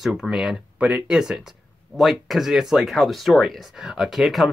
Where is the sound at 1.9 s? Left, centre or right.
Centre.